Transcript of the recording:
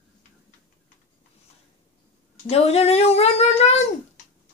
No, no, no, no, run, run, run!